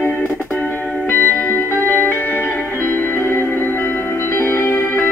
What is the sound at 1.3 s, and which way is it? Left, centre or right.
Music, left.